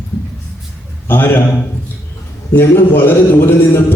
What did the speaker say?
ആരാ? ഞങ്ങൾ വളരെ ദൂരെ നിന്ന്.